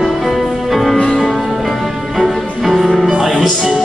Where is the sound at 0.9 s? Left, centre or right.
Left.